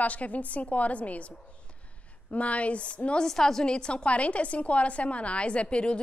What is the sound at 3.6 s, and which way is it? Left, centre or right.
A woman's voice, left.